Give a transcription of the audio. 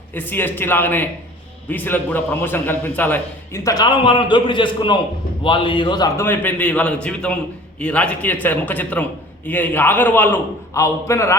SC ST లాగానే బీసీలకు కూడా ప్రమోషన్ కల్పించాలి. ఇంతకాలం వాళ్ళని దోపిడీ చేసుకున్నాం, వాళ్ళు ఈరోజు అర్థమైపోయింది వాళ్ళ జీవితం ఈ రాజకీయ ముఖ చిత్రం. ఇక ఆగరు వాళ్ళు. ఆ ఉప్పెన.